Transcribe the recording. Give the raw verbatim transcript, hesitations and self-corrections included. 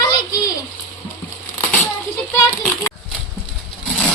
आले की किती पॅकिंग.